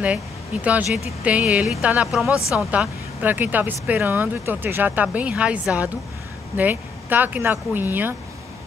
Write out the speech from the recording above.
Né? Então a gente tem ele, tá na promoção, tá? Pra quem tava esperando, então já tá bem enraizado, né? Tá aqui na cuinha.